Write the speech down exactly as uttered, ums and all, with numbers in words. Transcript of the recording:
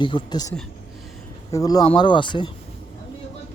করতেছে। এগুলো আমারও আছে।